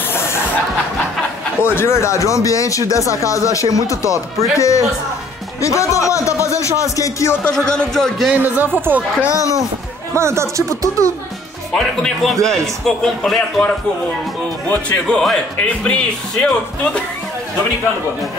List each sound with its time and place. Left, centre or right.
0.1 s a sound: left
1.6 s speech: left
7.5 s a man's voice: centre
8.4 s a woman's voice: right
9.3 s speech: left
10.1 s speech: right
11.7 s a man's voice: centre
14.7 s speech: centre